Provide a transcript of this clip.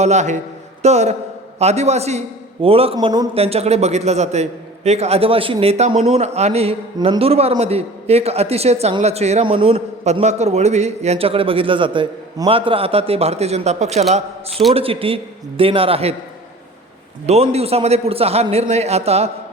आहे. तर आदिवासी ओळख म्हणून त्यांच्याकडे बघितलं जाते, एक आदिवासी नेता म्हणून आणि नंदुरबारमध्ये एक अतिशय चांगला चेहरा म्हणून पद्माकर वळवी यांच्याकडे बघितलं जातं आहे. मात्र आता ते भारतीय जनता पक्षाला सोडचिठ्ठी देणार आहेत. 2 दिवसामध्ये पुढचा हा निर्णय आता.